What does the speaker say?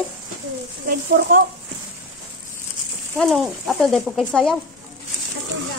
Grade 4 ko. Nganong apil day po kay sayaw? Ato.